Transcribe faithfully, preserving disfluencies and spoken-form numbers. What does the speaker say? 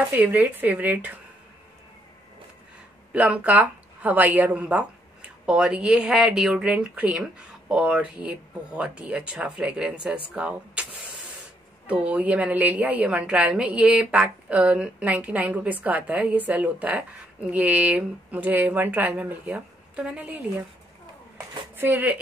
Favourite favourite plum का हवाइया रुम्बा, और ये है डिओड्रेंट क्रीम और ये बहुत ही अच्छा फ्रेग्रेंस है इसका, तो ये मैंने ले लिया। ये वन ट्रायल में, ये pack ninety nine rupees का आता है, ये सेल होता है, ये मुझे वन ट्रायल में मिल गया तो मैंने ले लिया। फिर।